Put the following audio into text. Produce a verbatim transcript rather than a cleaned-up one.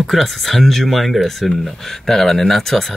クラスさんじゅうまん円ぐらいするの。だからね、夏はさ